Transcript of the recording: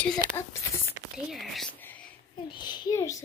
To the upstairs. And here's